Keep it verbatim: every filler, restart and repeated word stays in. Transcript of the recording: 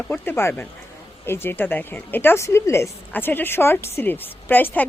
করতে পারবেন। এই যে এটা দেখেন, এটাও স্লিভলেস। আচ্ছা, এটা short sleeves, price থাকবে।